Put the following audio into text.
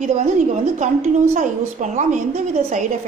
இதை வந்து நீங்கள் வந்து கண்டினியூஸாக யூஸ் பண்ணலாம். எந்தவித சைடு எஃபெக்ட்.